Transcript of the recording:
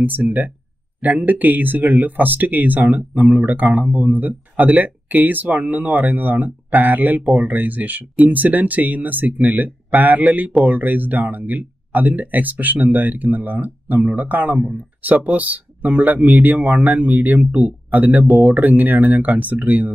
ന്റെ രണ്ട് കേസുകളിൽ ഫസ്റ്റ് കേസാണ് നമ്മളിവിടെ കാണാൻ പോകുന്നത്. അതിലെ കേസ് 1 എന്ന് പറയുന്നതാണ് parallel polarisation. Incident ചെയ്യുന്ന signal parallelly polarised ആണെങ്കിൽ അതിന്റെ എക്സ്പ്രഷൻ എന്തായിരിക്കും എന്നുള്ളതാണ് നമ്മളിവിടെ കാണാൻ പോകുന്നത്. സപ്പോസ് നമ്മളുടെ medium 1 and medium 2 അതിന്റെ ബോർഡർ ഇങ്ങനെയാണ് ഞാൻ കൺസിഡർ ചെയ്യുന്നത്.